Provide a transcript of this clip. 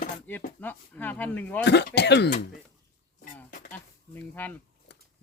1,100เนาะ5,100เป๊ะอ่ะ1,000